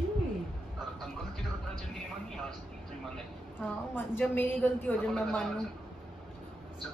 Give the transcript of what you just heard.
और तुम गलती तो तेरा जिंदगी मानी आज तुम माने। हाँ, जब मेरी गलती हो, जब मैं मानूं।